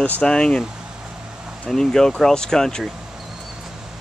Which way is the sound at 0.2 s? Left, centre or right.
Centre.